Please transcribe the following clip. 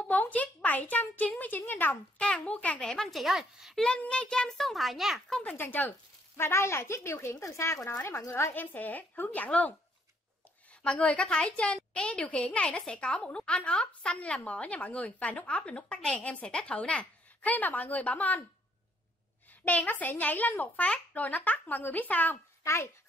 4 chiếc 799.000 đồng, càng mua càng rẻ anh chị ơi. Lên ngay cho em số điện thoại nha, không cần chần chừ. Và đây là chiếc điều khiển từ xa của nó đấy mọi người ơi, em sẽ hướng dẫn luôn. Mọi người có thấy trên cái điều khiển này nó sẽ có một nút on off, xanh là mở nha mọi người, và nút off là nút tắt đèn. Em sẽ test thử nè. Khi mà mọi người bấm on, đèn nó sẽ nhảy lên một phát rồi nó tắt, mọi người biết sao không? Đây.